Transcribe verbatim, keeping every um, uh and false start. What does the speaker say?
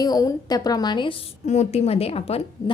होऊन त्याप्रमाणे मोतीमध्ये आपण.